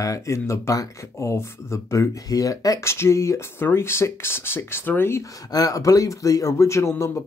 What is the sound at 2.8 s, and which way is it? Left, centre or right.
Speech, left.